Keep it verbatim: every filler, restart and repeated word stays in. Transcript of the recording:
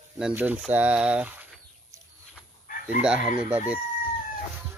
Nandun sa tindahan ni Babit.